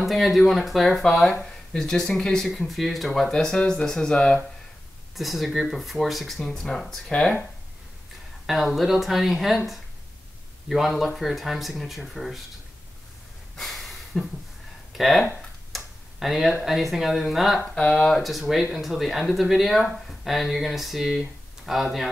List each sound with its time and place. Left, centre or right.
0.0 s speech: centre
5.1 s speech: centre
8.5 s speech: centre
10.7 s speech: centre
13.6 s a sound: centre
14.9 s speech: centre
15.7 s tick-tock: centre
16.6 s speech: centre
17.6 s speech: centre
18.1 s speech: centre